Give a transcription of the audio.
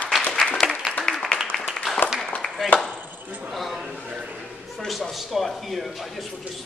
Thank you. First, I'll start here. I just will just